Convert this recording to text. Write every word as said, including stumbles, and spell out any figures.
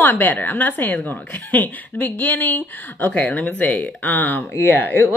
Going better. I'm not saying it's going okay. The beginning, okay, let me say, um, yeah, it was.